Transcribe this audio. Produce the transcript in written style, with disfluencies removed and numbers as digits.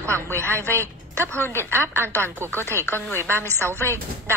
Khoảng 12 V, thấp hơn điện áp an toàn của cơ thể con người 36 V.